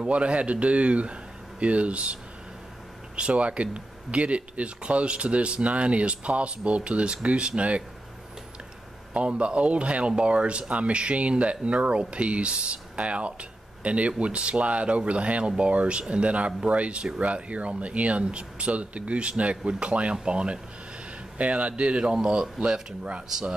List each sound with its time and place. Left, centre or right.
0.0 s speech: right
3.2 s speech: right
9.1 s a man's voice: right
23.2 s speech: centre